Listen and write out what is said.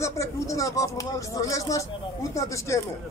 Δεν πρέπει ούτε να βάφουμε μαύρες τις στολές μας, ούτε να τις καίμε.